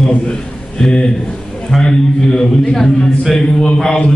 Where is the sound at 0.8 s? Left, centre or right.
Left; by 3.4 s centre.